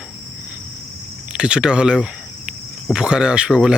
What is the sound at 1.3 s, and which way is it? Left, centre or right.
Speech, centre.